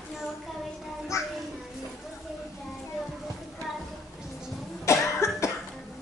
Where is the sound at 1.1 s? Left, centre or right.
Left.